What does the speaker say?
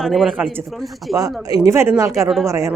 പറഞ്ഞ പോലെ കളിച്ചത്. അപ്പോൾ ഇനി വരുന്ന ആൾക്കാരോട് പറയാൻ.